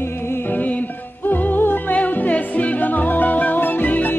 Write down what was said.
Πούμε ούτε συγγνώμη.